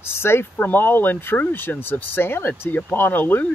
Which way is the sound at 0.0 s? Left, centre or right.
Left.